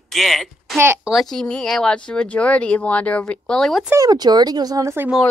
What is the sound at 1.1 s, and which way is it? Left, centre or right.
Speech, centre.